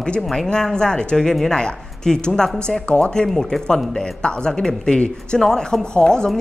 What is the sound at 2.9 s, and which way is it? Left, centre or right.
Speech, left.